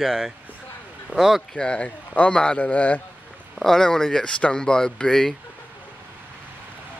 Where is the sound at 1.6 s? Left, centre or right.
Centre.